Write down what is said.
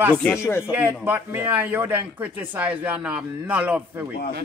Yet, but me and you then criticize we and have no love for we.